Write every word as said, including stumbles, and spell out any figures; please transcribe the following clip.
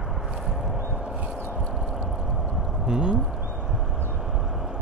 ん？